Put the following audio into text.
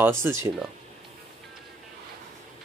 的事情了。